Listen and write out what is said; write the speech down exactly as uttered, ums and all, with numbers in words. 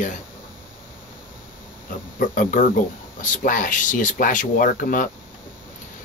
A, a, a gurgle, a splash. See a splash of water come up?